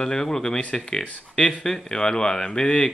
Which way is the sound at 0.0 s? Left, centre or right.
Centre.